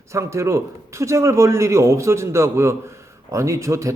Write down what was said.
상태로 투쟁을 벌일 일이 없어진다고요. 아니, 저